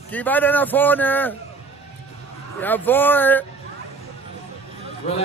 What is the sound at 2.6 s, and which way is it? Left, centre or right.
Speech, centre.